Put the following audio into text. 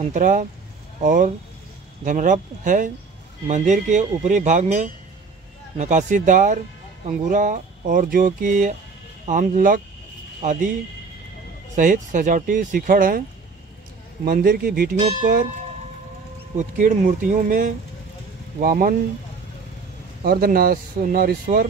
अंतरा और धर्मरप है। मंदिर के ऊपरी भाग में नक्काशीदार अंगूरा और जो कि आमलक आदि सहित सजावटी शिखर है। मंदिर की भीतियों पर उत्कीर्ण मूर्तियों में वामन, अर्धनारीश्वर।